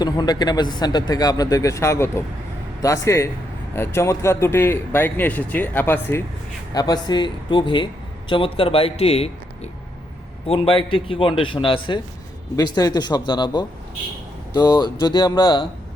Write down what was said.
Honda কেনাবেচা centre থেকে আপনাদেরকে স্বাগত। তো আজকে চমৎকার দুটি বাইক নিয়ে এসেছি, অ্যাপাচি 2V। চমৎকার বাইকটি, কোন বাইকটি কী কন্ডিশনে আছে বিস্তারিত সব জানাবো। তো যদি আমরা